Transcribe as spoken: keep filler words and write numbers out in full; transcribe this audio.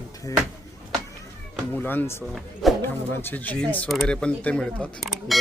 इथे मुलांचं, मोठ्या मुलांचे जीन्स वगैरे पण ते मिळतात.